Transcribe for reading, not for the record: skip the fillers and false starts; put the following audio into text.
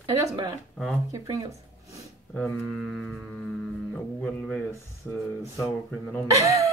Är det jag som börjar? Ja. Okej, Pringles. OLWs sour cream and onion.